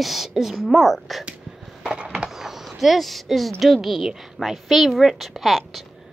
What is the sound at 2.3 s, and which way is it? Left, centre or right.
Speech, centre.